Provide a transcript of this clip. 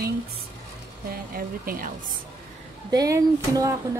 Drinks, and everything else. Then, kinuha ko na.